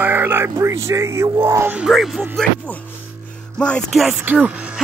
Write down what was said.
I appreciate you all. I'm grateful, thankful. My cat crew.